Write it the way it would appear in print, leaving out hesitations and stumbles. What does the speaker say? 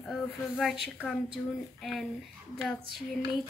Over wat je kan doen en dat je niet